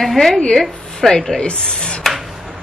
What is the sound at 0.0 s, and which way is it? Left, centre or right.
Speech, centre.